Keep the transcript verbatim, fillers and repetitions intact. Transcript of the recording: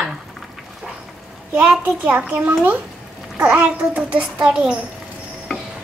You have to, okay, Mommy? Because I have to do the studying.